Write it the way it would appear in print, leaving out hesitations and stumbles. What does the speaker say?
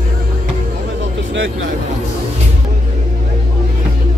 Warum ist auch zu schnell, Kneipe?